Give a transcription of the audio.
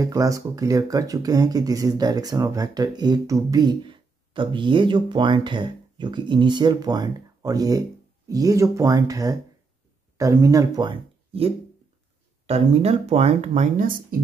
Class को clear कर चुके हैं कि this is direction of vector A to B। तब ये जो पॉइंट है जो कि इनिशियल पॉइंट और ये जो पॉइंट है टर्मिनल पॉइंट, ये terminal point minus.